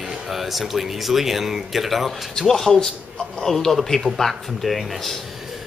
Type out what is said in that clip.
Simply and easily and get it out. So what holds a lot of people back from doing this?